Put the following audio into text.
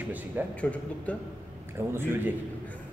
Değişmesiyle. Çocuklukta? Onu söyleyecek.